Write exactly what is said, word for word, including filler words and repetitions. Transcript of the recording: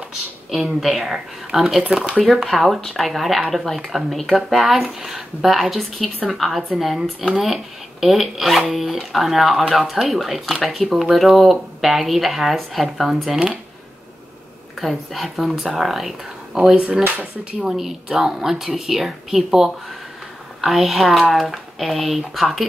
In there. Um, it's a clear pouch. I got it out of like a makeup bag, but I just keep some odds and ends in it. It is, and I'll, I'll tell you what I keep. I keep a little baggie that has headphones in it, because headphones are like always a necessity when you don't want to hear people. I have a pocket